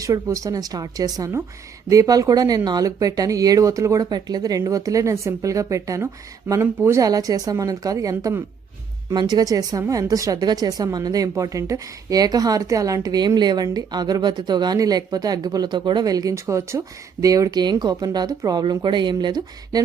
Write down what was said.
పూజతో నేను స్టార్ట్ చేశాను. దీపాలు కూడా నేను 4 పెట్టాను, 7 ఒత్తులు కూడా పెట్టలేదు, 2 ఒత్తులే నేను సింపుల్గా పెట్టాను. మనం పూజ ఎలా చేసామన్నది కాదు, ఎంత మంచిగా చేసాము, ఎంత శ్రద్ధగా చేసాము అన్నదే ఇంపార్టెంట్. ఏకహారతి అలాంటివి ఏం లేవండి. అగరబత్తితో కానీ లేకపోతే అగ్గిపుల్లతో కూడా వెలిగించుకోవచ్చు. దేవుడికి ఏం కోపం రాదు, ప్రాబ్లం కూడా ఏం లేదు. నేను